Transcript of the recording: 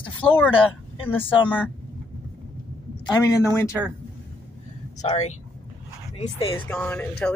To Florida in the summer. I mean, in the winter. Sorry. He stays gone until